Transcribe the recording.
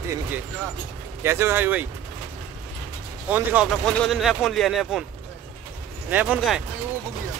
इनके। कैसे हो भाई? फ़ोन दिखाओ अपना, फ़ोन दिखाओ, नया फ़ोन लिया, नया फ़ोन, नया फ़ोन कहाँ है? वो गुम गया।